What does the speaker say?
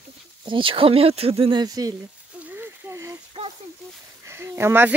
A gente comeu tudo, né, filha? É uma